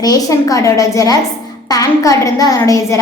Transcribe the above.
Ration கார்டோட xerox, pan card இருந்தால் அதனுடைய.